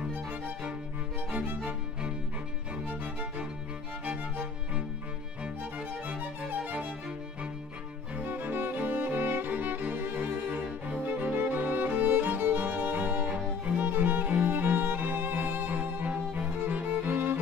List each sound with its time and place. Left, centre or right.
0.1 s music: right
1.7 s music: centre
2.9 s music: right
6.0 s music: right
8.2 s music: right